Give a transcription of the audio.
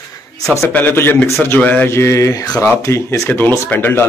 सबसे पहले तो ये मिक्सर जो है ये ख़राब थी, इसके दोनों स्पेंडल डाले।